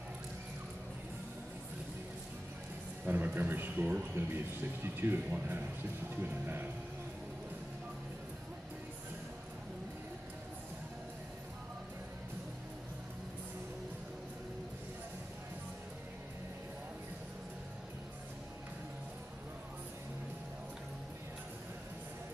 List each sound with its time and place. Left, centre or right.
3.1 s speech: right